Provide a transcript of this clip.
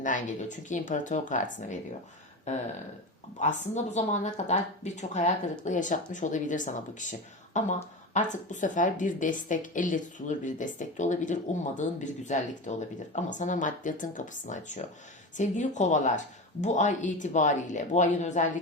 Geliyor. Çünkü İmparator kartını veriyor. Aslında bu zamana kadar birçok hayal kırıklığı yaşatmış olabilir sana bu kişi. Ama artık bu sefer bir destek, elle tutulur bir destek de olabilir, ummadığın bir güzellik de olabilir. Ama sana maddiyatın kapısını açıyor. Sevgili kovalar, bu ay itibariyle, bu ayın özellikle